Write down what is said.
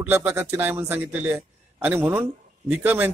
कुठल्या प्रकारची नाही म्हणून सांगितलेली आहे. आणि म्हणून निकम.